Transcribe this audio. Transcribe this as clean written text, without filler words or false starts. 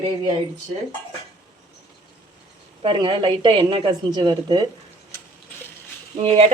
Gravy ஆயிடுச்சு பாருங்கள். லைட்டாக எண்ணெய் கசிஞ்சு வருது. நீங்கள்.